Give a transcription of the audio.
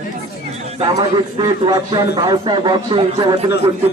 सामाजिक एक्सप्रेस वाक्षण भाऊसाहेब वाक्षे यांच्या वतीने कुस्ती.